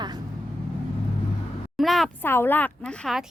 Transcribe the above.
สำหรับเสาหลักนะคะ